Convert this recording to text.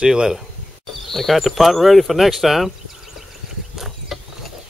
See you later. I got the pot ready for next time.